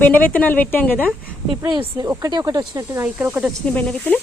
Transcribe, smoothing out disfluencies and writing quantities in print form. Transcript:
బెండ విత్తనాలు పెట్టాం కదా, ఇప్పుడే చూస్తుంది. ఒకటి ఒకటి వచ్చినట్టు. ఇక్కడ ఒకటి వచ్చింది బెండ విత్తనం.